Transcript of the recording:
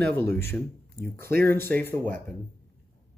Evolution, you clear and safe the weapon.